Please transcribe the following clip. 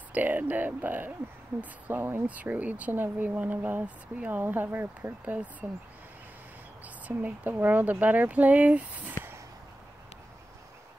Understand it, but it's flowing through each and every one of us. We all have our purpose, and just to make the world a better place.